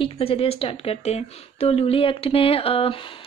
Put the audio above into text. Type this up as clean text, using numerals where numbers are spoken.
ठीक, तो चलिए स्टार्ट करते हैं। तो लूली एक्ट में।